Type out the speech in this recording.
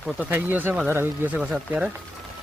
પોતો થઈ ગયો છે, વધારે આવી ગયો છે પાછા અત્યારે.